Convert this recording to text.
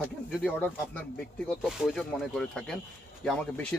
থাকেন, যদি অর্ডার আপনার ব্যক্তিগত প্রয়োজন মনে করে থাকেন যে আমাকে বেশি।